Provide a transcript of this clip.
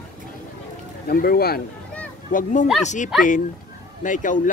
Number 1, huwag mong isipin na ikaw